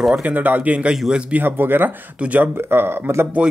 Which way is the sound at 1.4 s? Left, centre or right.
Right.